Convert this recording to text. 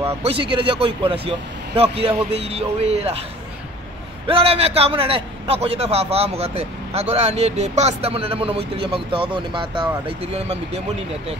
Wakwa icio igĩrĩ cia kũhikwo nacio ndokire hũthĩirio wĩra ũrĩa mekaga mũnene no kũnjĩta baba wa mũgate na ngoraga niĩ ndĩ pastor mũnene mũno mũitĩrĩrie maguta otho nĩ matawa ndaitĩrĩrio nĩ mami ndĩ mũnini.